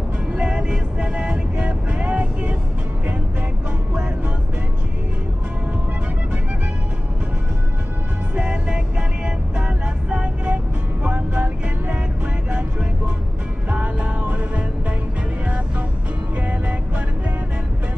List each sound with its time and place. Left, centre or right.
0.4 s music: right
8.4 s music: right
16.3 s music: right